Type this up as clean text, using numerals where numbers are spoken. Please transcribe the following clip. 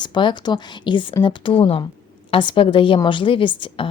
Аспекту із Нептуном. Аспект дає можливість.